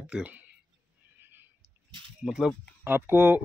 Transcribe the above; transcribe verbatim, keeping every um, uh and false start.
सकते हो। मतलब आपको।